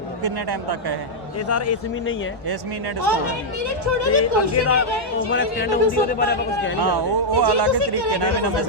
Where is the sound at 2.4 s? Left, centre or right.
Right.